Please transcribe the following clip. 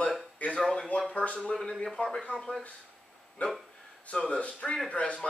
But is there only one person living in the apartment complex? Nope. So the street address might